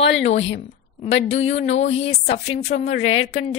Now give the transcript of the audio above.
All know him, but do you know he is suffering from a rare condition?